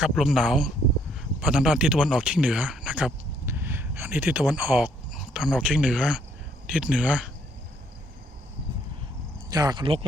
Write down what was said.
ครับลมหนาว พัดทางด้านทิศตะวันออกเฉียงเหนือนะครับ อันนี้ทิศตะวันออกตะวันออกเฉียงเหนือ ทิศเหนือ หญ้าก็รก